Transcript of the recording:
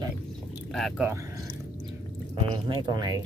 Đây, ba con. Còn mấy con này.